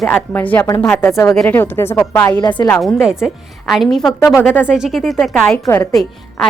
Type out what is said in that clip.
आतमध्ये जे आपण भाताचं वगैरे ठेवतो त्याचं पप्पा आईला असे लावून द्यायचे आणि मी फक्त बघत असायची की ती काय करते.